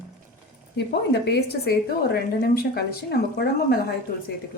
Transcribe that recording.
இப்போது இந்த பேஸ்ட்டு சேர்த்து ஒரு 2 நிமிஷம் கழித்து நம்ம குழம்பு மிளகாய் தூள் சேர்த்துக்கலாம்.